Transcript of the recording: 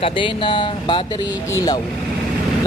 Kadena, battery, ilaw.